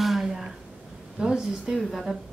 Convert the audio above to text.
Ah, yeah. Because you stay with other.